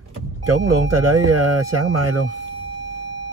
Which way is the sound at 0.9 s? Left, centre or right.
Right.